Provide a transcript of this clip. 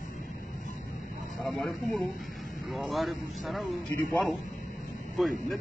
Salamu alaikum. Wa alaikum salam. Tu dis quoi? Oui, ne.